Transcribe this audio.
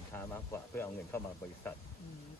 ค้ามากกว่า เพื่อเอาเงินเข้ามาบริษัท